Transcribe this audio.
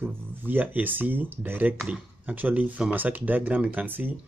via AC directly. Actually, from a circuit diagram you can see.